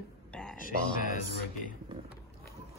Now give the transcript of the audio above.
Baz. Shane Baz, rookie.